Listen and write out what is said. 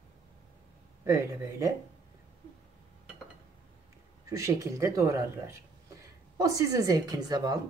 Böyle böyle. Şu şekilde doğrarlar. O sizin zevkinize bağlı.